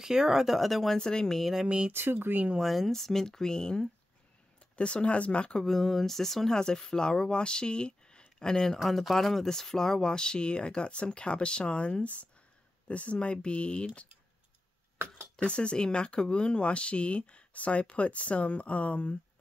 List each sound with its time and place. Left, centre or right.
0.0 s speech: centre
0.6 s speech: centre
0.9 s speech: centre
1.4 s speech: centre
1.9 s speech: right
2.6 s speech: centre
2.9 s speech: centre
4.7 s speech: left
5.6 s speech: centre
8.7 s speech: centre; by 14.0 s left
15.3 s speech: left